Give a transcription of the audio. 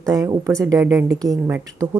है, ऊपर से dead and decaying matter तो।